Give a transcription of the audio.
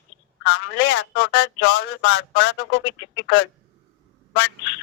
ঘামলে এতটা জল বার করা তো খুবই ডিফিকাল্ট, বাট।